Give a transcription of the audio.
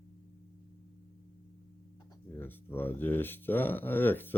Jest 20, a jak chcę.